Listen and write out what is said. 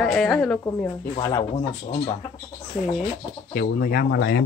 Ella se lo comió. Igual a uno son, va. Sí. Que uno llama a la hembra.